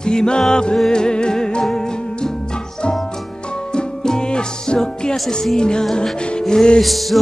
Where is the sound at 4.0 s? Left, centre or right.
Left.